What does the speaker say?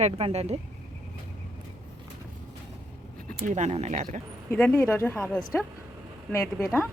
Red బండి అండి. ఇవి బాగానే ఉన్నాయి లేతగా. ఇదండి ఈరోజు హార్వెస్ట్ నేతి బీర.